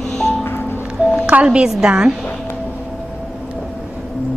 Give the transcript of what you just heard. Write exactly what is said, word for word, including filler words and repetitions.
Qalbingizdan.